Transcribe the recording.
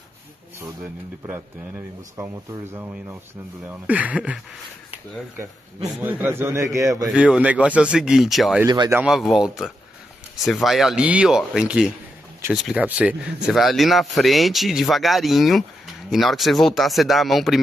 Sou o Danilo de Pratânia, vim buscar o motorzão aí na oficina do Léo, né? Tanca, vamos trazer o Negueba aí. Viu? O negócio é o seguinte, ó. Ele vai dar uma volta. Você vai ali, ó. Vem aqui. Deixa eu explicar pra você. Você vai ali na frente, devagarinho. E na hora que você voltar, você dá a mão primeiro.